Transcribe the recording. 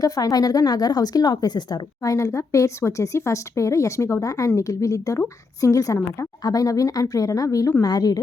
ఇంకా ఫైనల్ గా నాగారు హౌస్ కి లాక్ వేసేస్తారు. ఫైనల్ గా పేర్స్ వచ్చేసి ఫస్ట్ పేరు యష్మి గౌడ అండ్ నిఖిల్, వీళ్ళిద్దరు సింగిల్స్ అనమాట. అభయ్ నవీన్ అండ్ ప్రేరణ వీళ్ళు మ్యారీడ్.